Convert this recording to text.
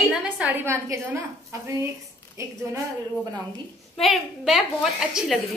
ना मैं साड़ी बांध के जो ना अपने एक जो ना वो बनाऊंगी। मैं बहुत अच्छी लग रही।